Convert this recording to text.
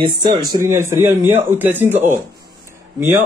26000 ريال، 130 الاورو.